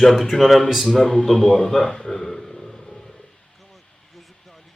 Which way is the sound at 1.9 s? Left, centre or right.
Left.